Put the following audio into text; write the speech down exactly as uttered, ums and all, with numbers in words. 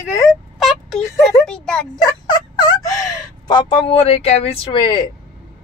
पापा वो रहे केमिस्ट में।